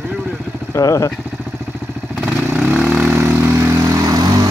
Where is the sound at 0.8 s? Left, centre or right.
Left.